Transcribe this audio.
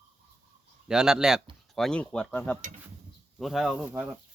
เดี๋ยวนัดแรกขอยิงขวดก่อนครับ หนูถอยออกลูกถอยก่อน